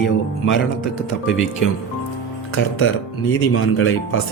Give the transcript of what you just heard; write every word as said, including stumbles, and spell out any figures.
மரணத்துக்கு தப்புவிக்கும். கர்த்தர் நீதிமான்களை பசி.